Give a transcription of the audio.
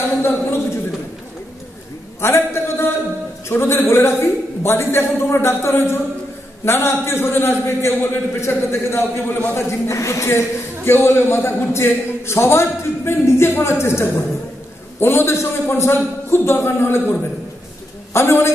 আনন্দ আর কোনো কিছু নেই। আর একটা কথা ছোটদের বলে রাখি, বাড়িতে এখন তোমরা ডাক্তার হয়েছো, নানা আত্মীয় স্বজন আসবে, কেউ বলবে একটু প্রেশারটা দেখে দাও, কেউ বলে মাথা ঝিমঝিম করছে, কেউ বলে মাথা ঘুরছে। সবার ট্রিটমেন্ট নিজে করার চেষ্টা করবে, অন্যদের সঙ্গে কনসাল্ট খুব দরকার না হলে করবেন। আমি অনেক।